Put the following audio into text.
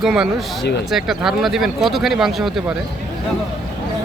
মানুষ। জি ভাই। আচ্ছা, একটা ধারণা দিবেন কতখানি মাংস হতে পারে?